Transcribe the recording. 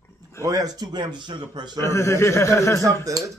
Well, it has 2 grams of sugar per serving. It's better than something. It's